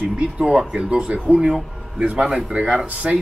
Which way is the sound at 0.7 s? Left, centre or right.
Right.